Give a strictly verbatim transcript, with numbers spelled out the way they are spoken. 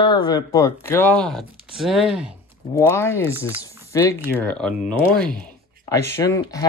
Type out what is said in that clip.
Of it, but god dang. Why is this figure annoying? I shouldn't have.